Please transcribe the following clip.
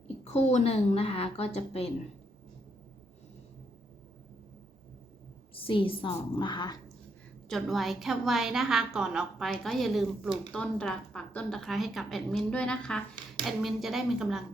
อีกคู่หนึ่งนะคะก็จะเป็น 42 นะคะ จดไว้แคปไว้นะคะ ก่อนออกไปก็อย่าลืมปลูกต้นรักปักต้นตะไคร้ให้กับแอดมินด้วยนะคะ แอดมินจะได้มีกำลัง